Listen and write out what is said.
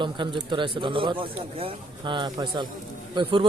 আলম খান যুক্ত রয়েছে, ধন্যবাদ। হ্যাঁ ফয়সাল, ওই পূর্ব।